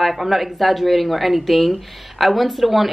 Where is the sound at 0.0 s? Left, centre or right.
Centre.